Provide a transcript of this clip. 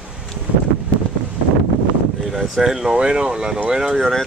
Mira, ese es el noveno, la novena avioneta.